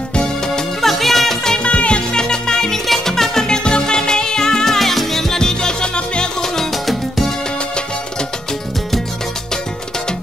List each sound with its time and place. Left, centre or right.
0.2 s music: left
0.7 s music: centre
1.6 s music: left
2.1 s music: left
4.7 s music: centre; by 6.3 s left
6.4 s salsa music: centre
6.7 s music: centre